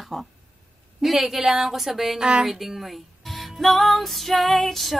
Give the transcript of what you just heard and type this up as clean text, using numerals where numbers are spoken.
Ako. Hindi, kailangan ko sabayan yung wording mo eh. Long straight.